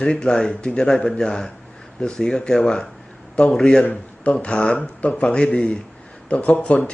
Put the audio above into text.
ชนิดไรจึงจะได้ปัญญาฤาษีก็แกว่าต้องเรียนต้องถามต้องฟังให้ดีต้องคบคน